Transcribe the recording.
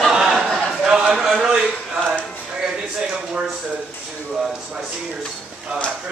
No, I'm really, I did say a couple words to my seniors.